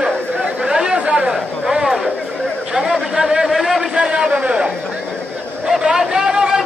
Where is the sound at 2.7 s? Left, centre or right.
Centre.